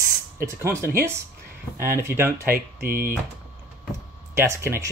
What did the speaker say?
It's a constant hiss, and if you don't take the gas connection